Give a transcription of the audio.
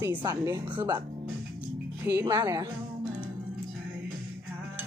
สีสันดิคือแบบ พีคมากเลยนะ